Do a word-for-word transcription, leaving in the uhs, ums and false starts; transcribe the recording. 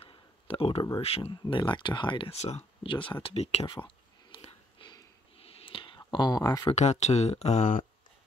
The older version, they like to hide it, so you just have to be careful. Oh, I forgot to uh,